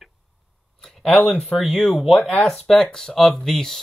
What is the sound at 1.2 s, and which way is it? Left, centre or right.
Speech, left.